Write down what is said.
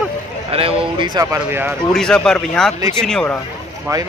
अरे वो उड़ीसा पर्व यार, उड़ीसा पर्व, यहाँ कुछ नहीं हो रहा। भाई।